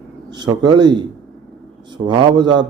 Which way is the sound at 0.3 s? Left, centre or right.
Centre.